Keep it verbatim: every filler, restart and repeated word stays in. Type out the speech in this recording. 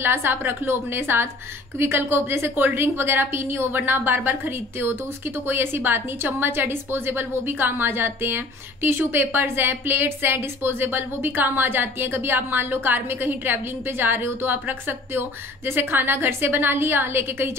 गिलास आप रख लो अपने साथ, क्योंकि कल को जैसे कोल्ड ड्रिंक वगैरह पीनी हो, वरना आप बार बार खरीदते हो, तो उसकी तो कोई ऐसी बात नहीं। चम्मच है डिस्पोजेबल, वो भी काम आ जाते हैं। टिश्यू पेपर्स हैं, प्लेट्स हैं डिस्पोजेबल, वो भी काम आ जाती हैं। कभी आप मान लो कार में कहीं ट्रैवलिंग पे जा रहे हो तो आप रख सकते हो। जैसे खाना घर से बना लिया, लेके कहीं।